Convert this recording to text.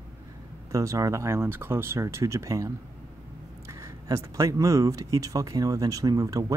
Those are the islands closer to Japan. As the plate moved, each volcano eventually moved away.